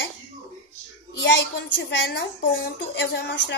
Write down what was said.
E aí, quando tiver no ponto, eu vou mostrar.